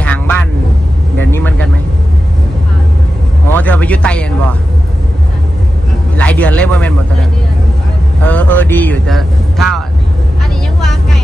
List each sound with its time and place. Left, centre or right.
0.0 s vehicle: centre
3.5 s a sound: centre
6.1 s a man's voice: centre
8.2 s speech: centre
10.8 s vehicle: centre